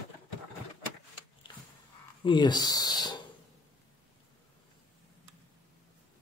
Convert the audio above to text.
Yes.